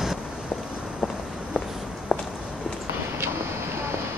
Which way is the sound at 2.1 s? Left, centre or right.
Left.